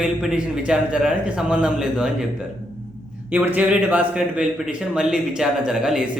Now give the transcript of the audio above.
Bail petition విచారణ జరగడానికి సంబంధం లేదు అని చెప్పారు. ఇప్పుడు చెవిరెడ్డి భాస్కర్ రెడ్డి బెయిల్ పిటిషన్ మళ్ళీ విచారణ జరగాలి.